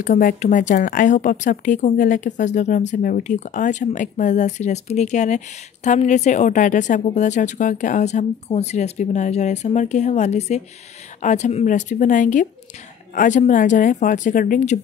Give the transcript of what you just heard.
Welcome back to my channel. I hope आप सब ठीक होंगे। अल्लाह के फज़ल करम से मैं भी ठीक हूँ। आज हम एक मज़ेदार सी रेसिपी लेके आ रहे हैं। थंबनेल से और टाइटल से आपको पता चल चुका है कि आज हम कौन सी रेसिपी बनाने जा रहे हैं। समर के हवाले से आज हम रेसिपी बनाएंगे। आज हम बनाने जा रहे हैं फालसे का ड्रिंक, जो।